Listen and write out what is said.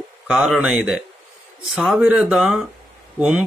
ಕಾರಣ ಇದೆ.